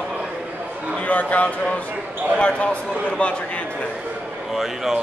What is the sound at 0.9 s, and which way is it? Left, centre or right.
A man's voice, left.